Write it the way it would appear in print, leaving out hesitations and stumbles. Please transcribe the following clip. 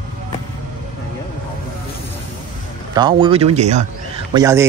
Đó quý cô chú anh chị ơi. Bây giờ thì.